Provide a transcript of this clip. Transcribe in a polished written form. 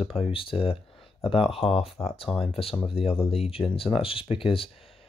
Opposed to about half that time for some of the other legions. And that's just because